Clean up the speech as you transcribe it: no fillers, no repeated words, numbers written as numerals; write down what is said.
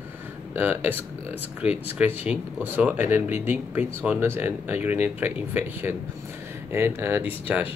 Scratching also, and then bleeding, pain, soreness, and urinary tract infection, and discharge.